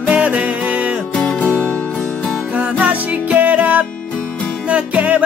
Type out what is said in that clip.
で、悲しけりゃ泣けば。